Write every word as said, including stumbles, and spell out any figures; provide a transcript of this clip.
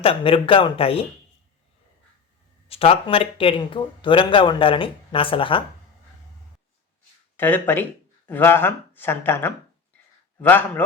మెరుగ్గా ఉంటాయి. Stock market ట్రేడింగ్కు దూరంగా ఉండాలని నా సలహా. తదుపరి వివాహం, సంతానం. వివాహంలో.